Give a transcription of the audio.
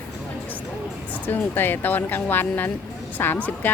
ซึ่งแต่ตอนกลางวันนั้น 39